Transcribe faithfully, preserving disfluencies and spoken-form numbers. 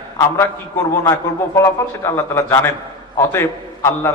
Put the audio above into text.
আমরা কি করব না করব ফলাফল সেটা আল্লাহ তাআলা জানেন। অতএব আল্লাহর।